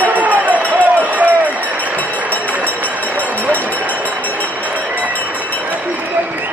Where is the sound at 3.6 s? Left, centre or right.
Right.